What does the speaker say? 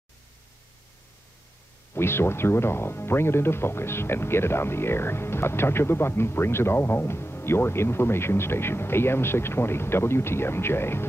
We sort through it all, bring it into focus, and get it on the air. A touch of the button brings it all home. Your information station, AM 620 WTMJ.